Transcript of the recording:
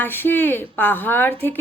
আসে পাহাড় থেকে।